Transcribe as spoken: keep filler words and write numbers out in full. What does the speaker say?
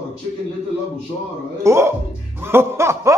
تشيكن ليتل أبو شارة. Oh.